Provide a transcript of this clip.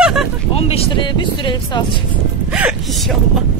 15 liraya bir sürü elbise alacağız. İnşallah.